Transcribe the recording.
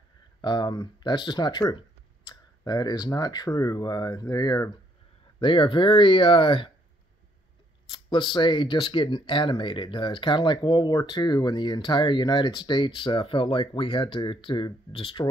That's just not true. That is not true. They are very, let's say, just getting animated. It's kind of like World War II when the entire United States felt like we had to destroy.